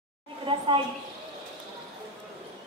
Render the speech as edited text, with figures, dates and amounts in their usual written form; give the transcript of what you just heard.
ください。